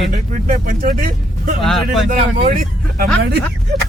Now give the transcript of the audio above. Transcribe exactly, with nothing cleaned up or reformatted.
Hundred feet नाही, पंचवटी. पंचवटी नंतर आंबावाडी, आंबाडी.